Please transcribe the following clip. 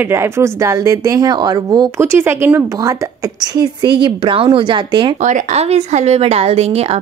Dry fruits डाल देते हैं और वो कुछ ही सेकंड में बहुत अच्छे से ये ब्राउन हो जाते हैं। और अब इस हलवे में डाल देंगे।